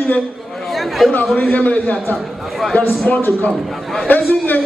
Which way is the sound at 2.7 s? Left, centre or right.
Left.